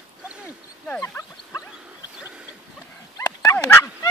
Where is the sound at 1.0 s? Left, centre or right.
Left.